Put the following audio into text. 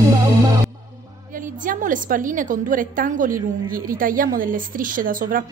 Realizziamo le spalline con due rettangoli lunghi, ritagliamo delle strisce da sovrapporre.